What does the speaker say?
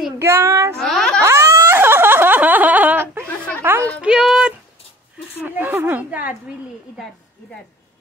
Gosh! Ah! Ang cute! Edad, Willie, edad, edad.